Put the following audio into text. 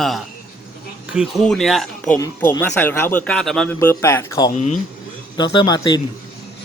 คือคู่เนี้ย ผมมาใส่รองเท้าเบอร์9แต่มันเป็นเบอร์8ของ Dr. Martens.